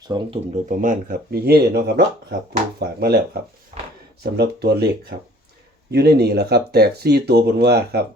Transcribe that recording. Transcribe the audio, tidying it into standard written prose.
2 ทุ่มโดยประมาณครับ มีเฮเนาะครับเนาะครับ ปู่ฝากมาแล้วครับ สำหรับตัวเลขครับ อยู่ในนี่แหละครับ แตกสี่ตัวเพิ่นว่าครับ